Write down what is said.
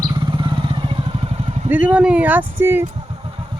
দিদিমণি আসছি।